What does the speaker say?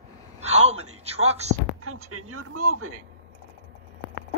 How many trucks continued moving?